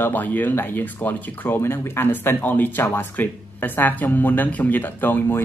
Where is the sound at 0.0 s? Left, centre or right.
Left.